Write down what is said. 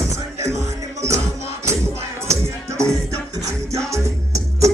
Sunday morning, I come walk, buy tomato, and garlic.